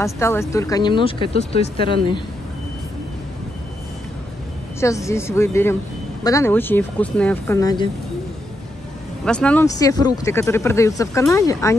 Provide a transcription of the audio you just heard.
Осталось только немножко, и то с той стороны. Сейчас здесь выберем. Бананы очень вкусные в Канаде. В основном все фрукты, которые продаются в Канаде, они